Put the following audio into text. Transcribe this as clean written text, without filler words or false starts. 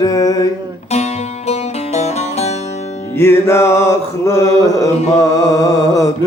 Yine aklıma.